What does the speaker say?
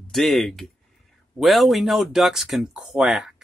Dig. Well, we know ducks can quack.